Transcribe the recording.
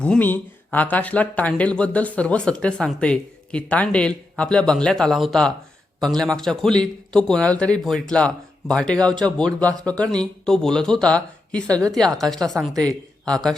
भूमी आकाशला तांडेलबद्दल सर्व सत्य सांगते की तांडेल आपल्या बंगल्यात आला होता. बंगल्यामागच्या खोलीत तो कोणाला तरी भेटला. भाटेगावच्या बोट ब्लास्ट प्रकरणी तो बोलत होता. ही सगळं ती आकाशला सांगते. आकाश.